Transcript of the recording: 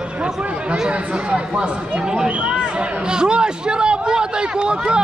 Готовится Аббасов Тимур. Жестче работай кулаком!